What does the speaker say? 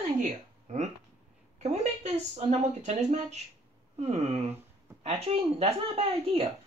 An idea. Can we make this a number contenders match? Actually, that's not a bad idea.